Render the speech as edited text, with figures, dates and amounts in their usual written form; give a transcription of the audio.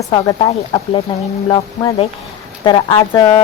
स्वागत आहे आपल्या नवीन ब्लॉगमध्ये. तर आज